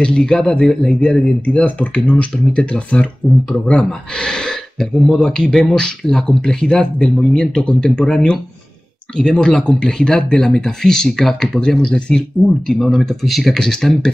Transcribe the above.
Desligada de la idea de identidad porque no nos permite trazar un programa. De algún modo aquí vemos la complejidad del movimiento contemporáneo y vemos la complejidad de la metafísica, que podríamos decir última, una metafísica que se está empezando.